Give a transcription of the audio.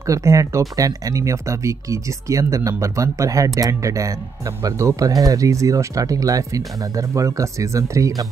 करते हैं top 10 anime of the week की, जिसके अंदर नंबर 1 पर है Dan Dadan, number 2 पर है Re:Zero starting life in another world का सीजन 3, नंबर